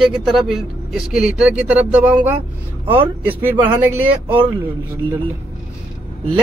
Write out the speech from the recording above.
की तरफ इसकी लीटर की तरफ दबाऊंगा और स्पीड बढ़ाने के लिए, और।